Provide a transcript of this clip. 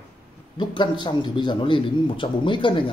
Lúc cân xong thì bây giờ nó lên đến 140 cân anh ạ.